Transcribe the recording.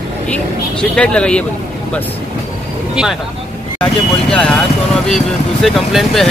कि street light लगाइए बोल, बस। आके बोल के आया तो उन्होंने अभी दूसरे कंप्लेन पे है।